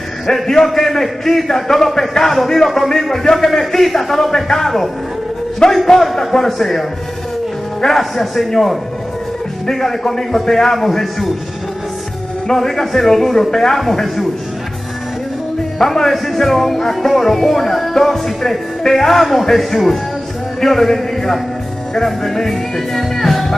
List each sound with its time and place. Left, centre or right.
0.3 s speech: centre
5.6 s a man's voice: left
5.9 s speech: centre
8.0 s a man's voice: centre
12.5 s speech: centre
15.8 s speech: centre